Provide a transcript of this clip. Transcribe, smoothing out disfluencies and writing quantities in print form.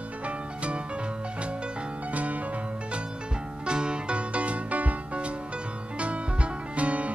(no speech)